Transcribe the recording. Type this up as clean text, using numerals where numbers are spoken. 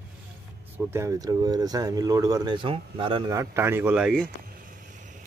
सो त्यहाँभित्र गएर चाहिँ हामी लोड गर्नेछौँ नारायणघाट टाढीको लागि।